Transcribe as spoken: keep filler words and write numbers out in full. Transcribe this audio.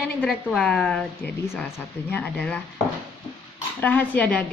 Intelektual. Jadi salah satunya adalah rahasia dagang.